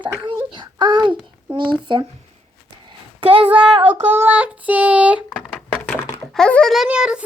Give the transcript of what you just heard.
Ay, ay neyse. Kızlar, okul vakti. Hazırlanıyoruz.